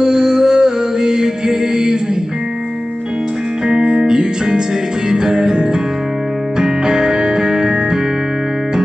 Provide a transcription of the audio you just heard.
Love you gave me, you can take it back.